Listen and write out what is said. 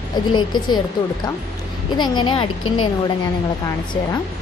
ഇതിലേക്ക് ചേർത്ത് കൊടുക്കാം. ഇതെങ്ങനെ അടിക്കേണ്ടതെന്ന് കൂടെ ഞാൻ നിങ്ങളെ കാണിച്ചു തരാം.